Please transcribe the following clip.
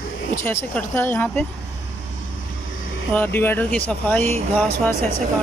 कुछ ऐसे कटता है यहाँ पे, और डिवाइडर की सफाई, घास वास ऐसे काट।